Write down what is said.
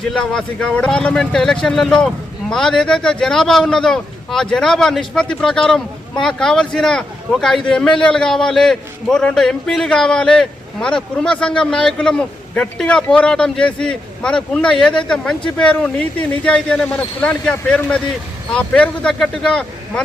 జిల్లా వాసి కావడం, పార్లమెంట్ ఎలక్షన్లలో మాదేదైతే జనాభా ఉన్నదో ఆ జనాభా నిష్పత్తి ప్రకారం మాకు కావాల్సిన ఒక 5 ఎమ్మెల్యేలు కావాలి, 2 ఎంపీలు కావాలి. మన కురుమ సంఘం నాయకులము గట్టిగా పోరాటం చేసి మనకున్న ఏదైతే మంచి పేరు, నీతి, నిజాయితీ అనే మన కులానికి ఆ పేరున్నది, ఆ పేరుకు తగ్గట్టుగా మన